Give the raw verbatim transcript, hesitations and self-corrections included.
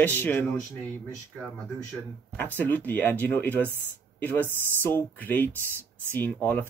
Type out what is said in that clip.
Jaloshnee, Mishka, Madhushan. Absolutely. And you know, it was it was so great seeing all of